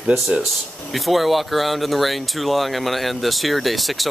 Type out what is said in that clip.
This is. Before I walk around in the rain too long, I'm going to end this here, day 6.